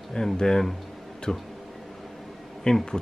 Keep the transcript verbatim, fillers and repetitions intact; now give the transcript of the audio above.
and then two. Input.